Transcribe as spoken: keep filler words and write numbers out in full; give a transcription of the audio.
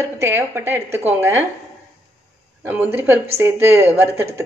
பருப்பு தேவைப்பட்டால் எடுத்துக்கோங்க. நான் முந்திரி பருப்பு சேர்த்து வறுத்தெடுத்து.